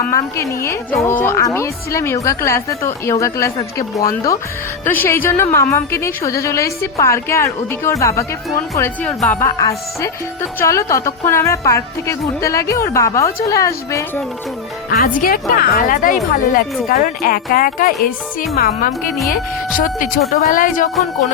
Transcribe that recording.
মাম্মামকে নিয়ে। তো আমি এসেছিলাম যোগা ক্লাসে, তো যোগা ক্লাস আজকে বন্ধ, তো সেই জন্য মাম্মামকে নিয়ে সোজা চলে এসেছি পার্কে। আর ওদিকে ওর বাবাকে ফোন করেছি, ওর বাবা আসছে। তো চলো ততক্ষণ আমরা পার্ক থেকে ঘুরতে লাগি, ওর বাবাও চলে আসবে। আজকে একটা আলাদাই ভালো লাগছে, কারণ একা একা এসছি মাম্মামকে নিয়ে। সত্যি ছোটবেলায় যখন কোনো